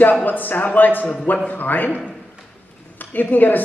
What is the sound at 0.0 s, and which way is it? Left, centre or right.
Speech, left.